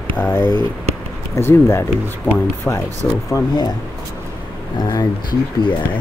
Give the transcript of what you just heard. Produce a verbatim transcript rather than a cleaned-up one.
I assume that is zero point five. So from here, uh, G P I.